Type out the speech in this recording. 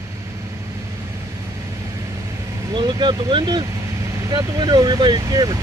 You want to look out the window? Look out the window over here by your camera.